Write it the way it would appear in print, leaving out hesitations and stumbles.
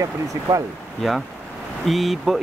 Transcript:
Principal. Ya. Y